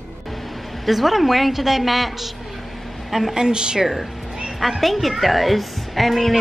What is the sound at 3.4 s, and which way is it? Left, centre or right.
Speech, right.